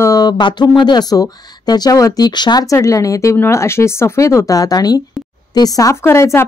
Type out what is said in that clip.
बाथरूममध्ये असो, त्याच्यावरती क्षार चढल्याने ते नळ असे सफेद होतात आणि ते साफ करायचा.